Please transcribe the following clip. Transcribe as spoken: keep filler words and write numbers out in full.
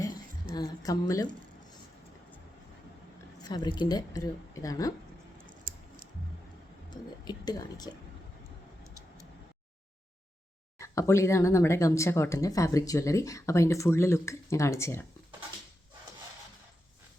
കമ്മലും ഫാബ്രിക്കിന്റെ ഒരു ഇതാണ്. അപ്പോൾ ഇത് ഇട്ട് കാണിക്കാം. അപ്പോൾ ഇതാണ് നമ്മുടെ ഗംഛ കോട്ടന്റെ ഫാബ്രിക് ജ്വല്ലറി. അപ്പോൾ അതിന്റെ ഫുള്ള് ലുക്ക് ഞാൻ കാണിച്ചു തരാം.